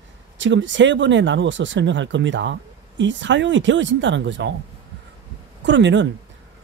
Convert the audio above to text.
지금 세 번에 나누어서 설명할 겁니다. 이 사용이 되어진다는 거죠. 그러면은